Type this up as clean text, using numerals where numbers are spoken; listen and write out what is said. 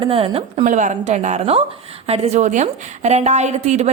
െന്നും നമ്മൾ പറഞ്ഞിട്ടുണ്ടായിരുന്നു. അടുത്ത ചോദ്യം, 2020.